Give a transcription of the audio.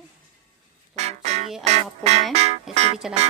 तो चलिए अब आपको मैं स्कूटी चला के।